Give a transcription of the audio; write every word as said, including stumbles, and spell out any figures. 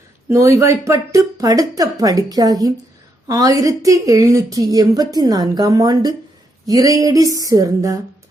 நோய்வாய்ப்பட்டு படுத்த படுக்கையாகி ஆயிரத்தி எழுநூற்றி எண்பத்தி நான்காம் ஆண்டு இறையடி சேர்ந்தார்.